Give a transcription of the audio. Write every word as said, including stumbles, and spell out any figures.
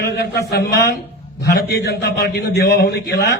टिळकांचा सन्मान भारतीय जनता पार्टीनं देवाभाऊने केला.